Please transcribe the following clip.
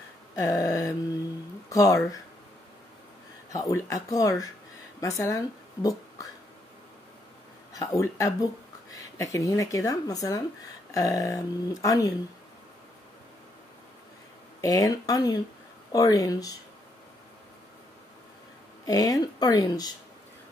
Car هقول a car. مثلا book هقول a book. لكن هنا كده مثلا onion، an onion، orange، an orange.